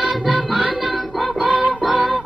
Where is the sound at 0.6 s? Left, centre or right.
Right.